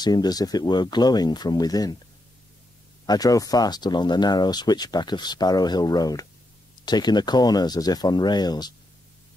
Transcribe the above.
Seemed as if it were glowing from within. I drove fast along the narrow switchback of Sparrow Hill Road, taking the corners as if on rails.